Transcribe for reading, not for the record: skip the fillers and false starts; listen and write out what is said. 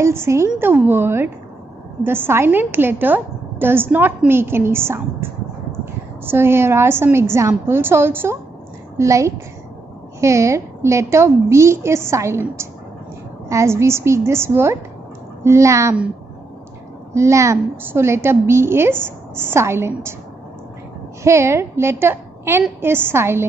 While saying the word, the silent letter does not make any sound. So here are some examples also, like here letter B is silent. As we speak this word, lamb, lamb. So letter B is silent. Here letter N is silent.